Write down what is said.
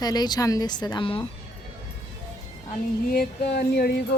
त्यालाही छान दिसतं त्यामुळं. आणि ही एक निळी.